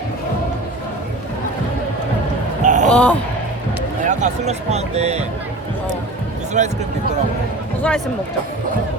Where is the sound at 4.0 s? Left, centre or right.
Centre.